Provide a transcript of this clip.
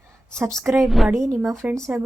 Subscribe ಮಾಡಿ, ನಿಮ್ಮ friends ಹಾಗೂ.